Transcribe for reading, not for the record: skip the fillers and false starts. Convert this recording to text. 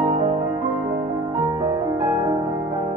(no speech)